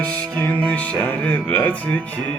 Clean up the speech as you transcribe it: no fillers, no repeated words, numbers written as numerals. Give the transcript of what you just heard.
Eşkin şerbet ki.